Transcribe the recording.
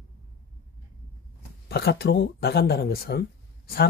바깥으로 나간다는 것은.